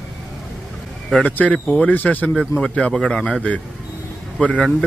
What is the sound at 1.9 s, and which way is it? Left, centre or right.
Speech, left.